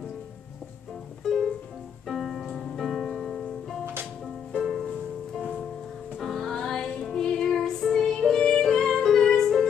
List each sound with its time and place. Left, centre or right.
1.2 s music: centre
6.1 s music: centre